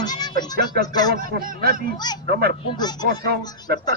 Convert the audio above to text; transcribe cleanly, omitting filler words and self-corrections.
Penjaga gawang Kusnadi nomor punggung 0 letak.